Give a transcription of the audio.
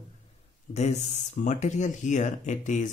This material here, it is